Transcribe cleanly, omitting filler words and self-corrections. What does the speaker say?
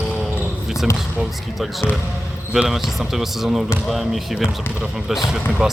Wicemistrz Polski, także wiele meczy z tamtego sezonu oglądałem ich i wiem, że potrafią grać świetny basket.